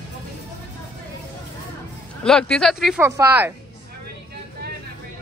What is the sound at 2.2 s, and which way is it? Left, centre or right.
Speech, centre.